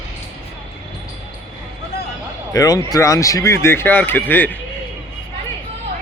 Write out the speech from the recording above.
এরকম ত্রাণ শিবির দেখে আর খেতে।